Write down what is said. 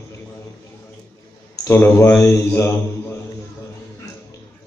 طلباء عظام۔